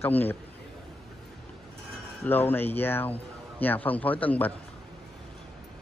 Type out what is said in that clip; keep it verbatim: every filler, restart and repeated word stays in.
Công nghiệp. Lô này giao nhà phân phối Tân Bình.